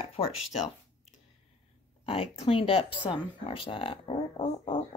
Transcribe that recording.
Porch still. I cleaned up some, where's that?